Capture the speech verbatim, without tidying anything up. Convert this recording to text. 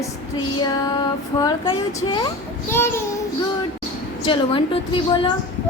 રાષ્ટ્રીય ફળ કયું છે? કેરી. ગુડ. ચલો, one two three બોલો.